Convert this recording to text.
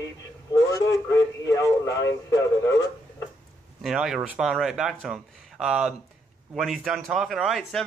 Beach, Florida, grid EL97, over. You know, I can respond right back to him. When he's done talking, all right, 7.